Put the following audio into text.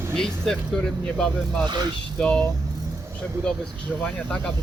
Miejsce, w którym niebawem ma dojść do przebudowy skrzyżowania, tak aby